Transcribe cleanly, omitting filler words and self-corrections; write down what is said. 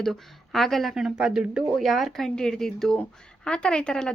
ಆಗಲ್ಲ ಕಣಪ್ಪ, ದುಡ್ಡು ಯಾರು ಕಂಡು ಹಿಡ್ದಿದ್ದು, ಆ ಥರ ಈ ಥರ ಎಲ್ಲ.